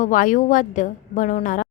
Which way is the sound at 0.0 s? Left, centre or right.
Left.